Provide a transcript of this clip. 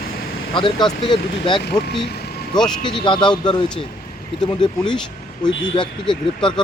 তাদের কাছ থেকে দুটি ব্যাগ ভর্তি 10 কেজি গাঁজা উদ্ধার হয়েছে। ইতিমধ্যে পুলিশ ওই দুই ব্যক্তিকে গ্রেপ্তার করা।